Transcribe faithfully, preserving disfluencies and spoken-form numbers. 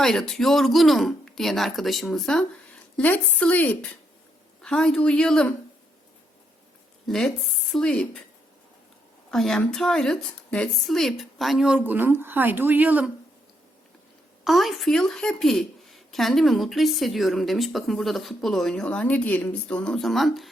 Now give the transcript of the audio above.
Tired, yorgunum diyen arkadaşımıza let's sleep. Haydi uyuyalım. Let's sleep. I am tired. Let's sleep. Ben yorgunum. Haydi uyuyalım. I feel happy. Kendimi mutlu hissediyorum demiş. Bakın, burada da futbol oynuyorlar. Ne diyelim biz de onu o zaman?